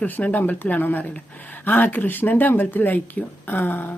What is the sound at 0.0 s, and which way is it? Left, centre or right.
Speech, left.